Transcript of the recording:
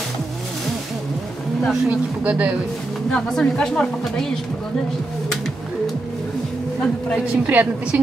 Муж Вики Погодаевой. Да, на самом деле кошмар, пока доедешь, проголодаешься. Надо проверить. Очень приятно. Ты сегодня